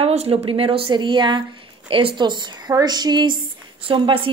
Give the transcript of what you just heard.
Lo primero sería estos Hershey's. Son vasitos.